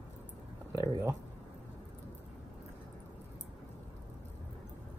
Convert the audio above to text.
There we go.